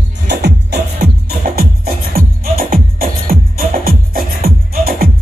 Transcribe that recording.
(no speech)